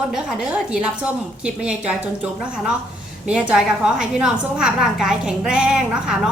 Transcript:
เด้อค่ะเด้อที่รับชมคลิปแม่ยายจอยจนจบเนาะค่ะเนาะแม่ยายจอยก็ขอให้พี่น้องสุขภาพร่างกายแข็งแรงเนาะค่ะเนาะ